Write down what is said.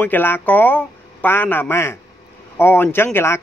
កីឡាករប៉ាណាម៉ា។ អញ្ចឹងកីឡា